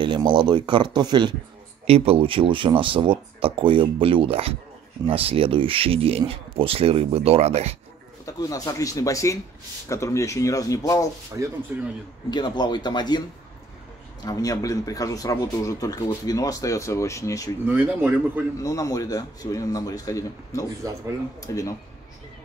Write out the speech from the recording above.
Или молодой картофель. И получилось у нас вот такое блюдо на следующий день после рыбы дорады. Вот такой у нас отличный бассейн, в котором я еще ни разу не плавал. А я там все время один. Гена плавает там один. А мне, блин, прихожу с работы, уже только вот вино остается, больше нечего. Ну и на море мы ходим. Ну, на море, да. Сегодня на море сходили. Ну, и завтра пойдем. Вино.